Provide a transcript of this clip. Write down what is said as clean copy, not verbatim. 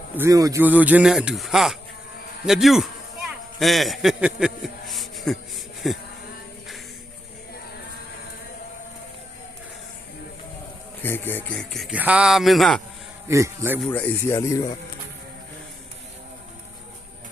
ဦးဇင်းကိုကြိုဆိုခြင်းနဲ့အတူဟာညပြူအဲကဲကဲကဲကဲကဲဟာမင်းသားအေးလိုက်ဖို့ရအေးစီယာလေးတော့။